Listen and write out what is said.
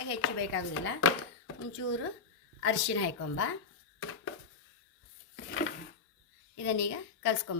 ಹೆಚ್ಚು ಬೇಕಾಗೋದಿಲ್ಲ. ಒಂಚೂರು ಅರಿಶಿನ ಹಾಕೊಂಬ. ಇದನ್ನೀಗ ಕಲ್ಸ್ಕೊಂಬ.